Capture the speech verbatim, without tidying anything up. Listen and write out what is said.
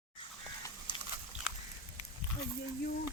അയ്യോ.